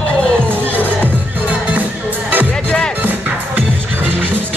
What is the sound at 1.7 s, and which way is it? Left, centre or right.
Music, right.